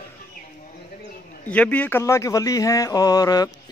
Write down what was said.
ये भी एक अल्लाह के वली हैं और।